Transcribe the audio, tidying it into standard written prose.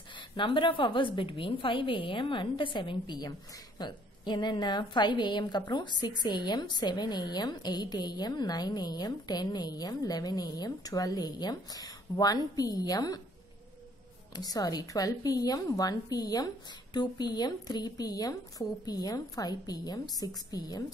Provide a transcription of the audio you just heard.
Number of hours between 5 a.m. and 7 p.m. என்னென்ன? 5 ஏஎம்க்கு அப்புறம் 6 AM, 7 AM, 8 AM, 9 AM, 10 AM, 11 AM, 12 AM, 1 PM, sorry, 12 PM, 1 PM, 2 PM, 3 PM, 4 PM, 5 PM, 6 PM.